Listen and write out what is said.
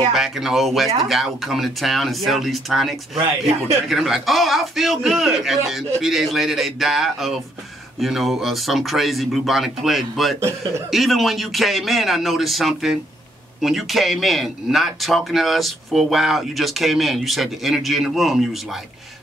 Back in the old West, the guy would come into town and sell these tonics. Right. People drinking them like, oh, I feel good. And then 3 days later, they die of, you know, some crazy bubonic plague. But even when you came in, I noticed something. When you came in, not talking to us for a while, you just came in. You said the energy in the room. You was like,